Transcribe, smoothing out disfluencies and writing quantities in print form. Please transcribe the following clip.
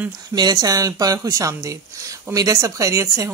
मेरे चैनल पर खुश आमदीद। उम्मीद है सब खैरियत से।